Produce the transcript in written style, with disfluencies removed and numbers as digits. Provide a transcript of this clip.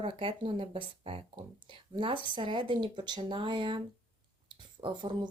Ракетну небезпеку. В нас всередині починає формуватися.